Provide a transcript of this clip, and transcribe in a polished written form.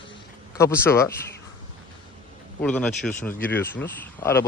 Kapısı var. Buradan açıyorsunuz, giriyorsunuz. Araba.